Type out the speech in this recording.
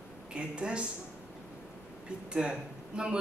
Geht es? Bitte. Na,